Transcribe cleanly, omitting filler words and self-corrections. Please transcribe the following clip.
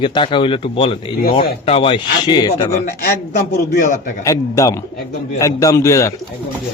তাকা হইলে একটু বলেন, এই নটটা ভাই সে এটা একদম পুরো 2000 টাকা। একদম। একদম 2000। একদম 2000। একদম 2000।